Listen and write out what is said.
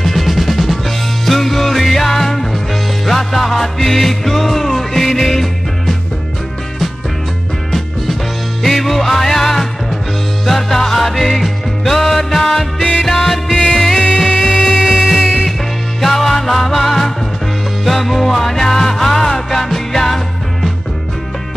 Sungguh riang rasa hatiku ini. Ibu ayah serta adik ternanti-nanti. Kawan lama semuanya akan riang.